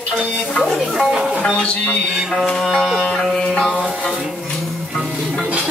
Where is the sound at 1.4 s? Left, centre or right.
Centre.